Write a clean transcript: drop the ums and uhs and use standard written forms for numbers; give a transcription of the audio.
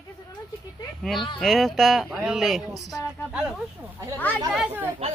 Miren, eso está lejos.